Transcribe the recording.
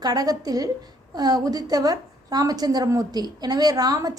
கடகத்தில் உதித்தவர் ராமச்சந்திரமூர்த்தி. எனவே.